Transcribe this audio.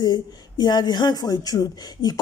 Say e hand dey hang for e throat. E.